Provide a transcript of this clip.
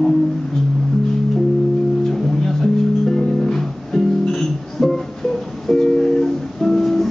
じゃあ温野菜でしょ。